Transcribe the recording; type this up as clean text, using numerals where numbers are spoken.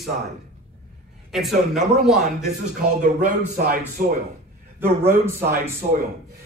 Side. And so number one, this is called the roadside soil. The roadside soil.